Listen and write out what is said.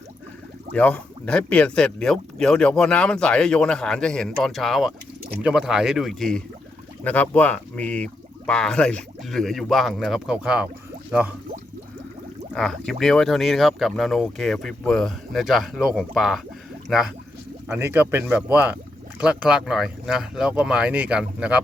เดี๋ยวให้เปลี่ยนเสร็จเดี๋ยวพอน้ำมันใสโยนอาหารจะเห็นตอนเช้าอ่ะ ผมจะมาถ่ายให้ดูอีกที นะครับ ว่ามีปลาอะไรเหลืออยู่บ้างนะครับคร่าวๆเนาะ อ่ะคลิปนี้ไว้เท่านี้นะครับกับ Nano K Fish World นะจ๊ะโลกของปลานะ อันนี้ก็เป็นแบบว่าคลักๆหน่อยนะ แล้วก็ไม้นี่กันนะครับ